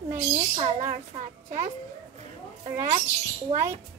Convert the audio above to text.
Many colors such as red, white,